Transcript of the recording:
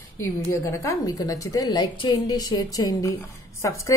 ఈ వీడియో గనక మీకు నచ్చితే లైక్ చేయండి, షేర్ చేయండి, సబ్స్క్రైబ్.